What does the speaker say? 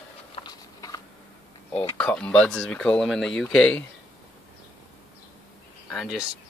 Or cotton buds as we call them in the UK. And just